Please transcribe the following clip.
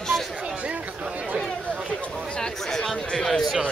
Sorry.